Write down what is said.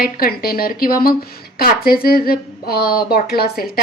Container किंवा मग काचेचे जे बॉटल असेल.